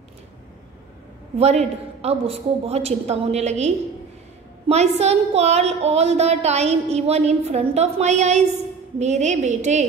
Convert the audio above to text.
Worried, अब उसको बहुत चिंता होने लगी। My son quarrel all the time even in front of my eyes. मेरे बेटे।